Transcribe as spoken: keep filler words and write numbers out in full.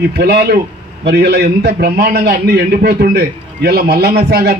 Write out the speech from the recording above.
ఈ పొలాలు మరి ఇలా ఎంత బ్రహ్మాండంగా అన్ని ఎండిపోతుండే. ఇలా మల్లన్న సాగర్.